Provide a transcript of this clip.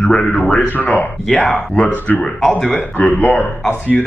You ready to race or not? Yeah. Let's do it. I'll do it. Good luck. I'll see you